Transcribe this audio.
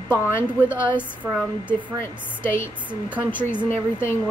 Bond with us from different states and countries and everything.